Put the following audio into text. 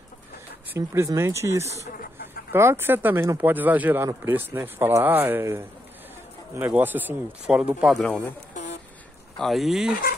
Simplesmente isso. Claro que você também não pode exagerar no preço, né? Falar, ah, é um negócio assim fora do padrão, né? Aí.